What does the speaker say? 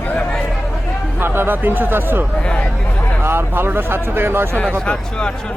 ফাটাটা 300-400? হ্যাঁ, 300। আর ভালোটা 700 থেকে 900 না কত? 700, 800।